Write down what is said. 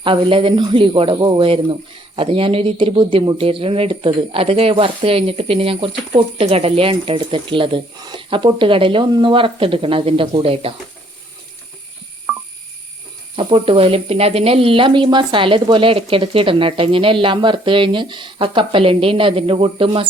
അവലതിന്റെ ഉള്ളിൽ കൂടെ പോവുമായിരുന്നു. അത് ഞാനൊരു ഇത്തിരി ബുദ്ധിമുട്ടിയിട്ടാണ് എടുത്തത്. അത് വറുത്ത് കഴിഞ്ഞിട്ട് പിന്നെ ഞാൻ കുറച്ച് പൊട്ടുകടലയാണ് കേട്ടോ എടുത്തിട്ടുള്ളത്. ആ പൊട്ടുകടല ഒന്ന് വറുത്തെടുക്കണം അതിന്റെ കൂടെ കേട്ടോ. ആ പൊട്ടുകടല പിന്നെ അതിനെല്ലാം ഈ മസാല ഇതുപോലെ ഇടയ്ക്കിടയ്ക്ക് ഇടണം കേട്ടോ. ഇങ്ങനെ എല്ലാം വറുത്ത് കഴിഞ്ഞ് ആ കപ്പലണ്ടി അതിന്റെ കൂട്ട്.